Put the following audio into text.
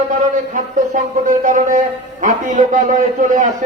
কারণে, খাদ্য সংকটের কারণে হাতি লোকালয়ে চলে আসে।